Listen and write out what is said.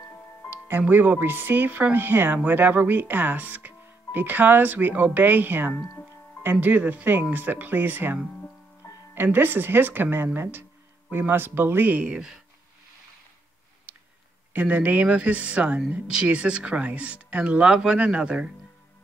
And we will receive from him whatever we ask, because we obey him and do the things that please him. And this is his commandment. We must believe in the name of his Son, Jesus Christ, and love one another.